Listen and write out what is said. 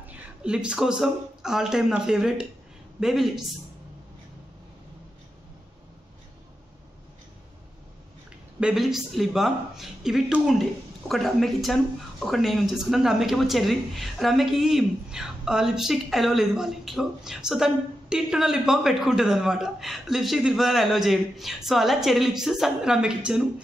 Lips కోసం all time నా favourite baby lips, baby lips lip balm. ఇవి 2 ఉండే, ఒకటి రమ్యకి ఇచ్చాను, ఒకటి నేను ఉంచేసుకున్నాను. రమ్యకేమో చెర్రీ, రమ్యకి లిప్స్టిక్ ఎలో లేదు వాళ్ళ ఇంట్లో, సో తను తింటున్న లిప్ బామ్ పెట్టుకుంటుంది అనమాట. లిప్స్టిక్ తిరుపతి ఎలో చేయడు. సో అలా చెర్రీ లిప్స్ రమ్యకి ఇచ్చాను.